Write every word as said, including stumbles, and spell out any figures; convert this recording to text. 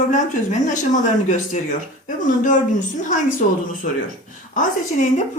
Problem çözmenin aşamalarını gösteriyor ve bunun dördüncüsünün hangisi olduğunu soruyor. A seçeneğinde.